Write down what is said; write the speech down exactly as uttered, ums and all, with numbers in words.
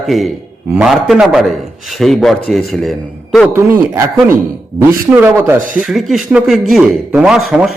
মারতে না পারে সেই বর চেয়েছিলেন। তো তুমি এখনই বিষ্ণুর অবতার শ্রীকৃষ্ণকে গিয়ে তোমার সমস্যা।